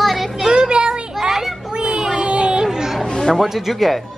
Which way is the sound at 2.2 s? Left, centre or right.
Right.